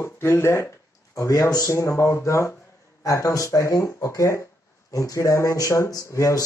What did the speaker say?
Till that we have seen about the atoms packing, okay, in three dimensions. We have